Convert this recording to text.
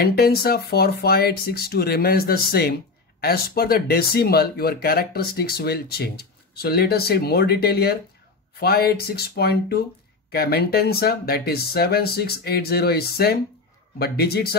Mantissa for 5862 remains the same. As per the decimal, your characteristics will change. So let us see more detail here. 586.2 mantissa, that is 7680 is same, but digits